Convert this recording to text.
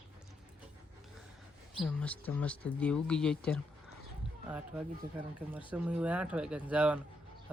મસ્ત મસ્ત દી ઉગી જાય. અત્યારે 8 વાગી છે, કારણ કે મારો સમય હોય 8 વાગ્યા જવાનો.